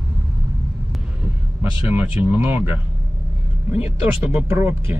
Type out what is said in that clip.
Машин очень много. Ну, не то чтобы пробки.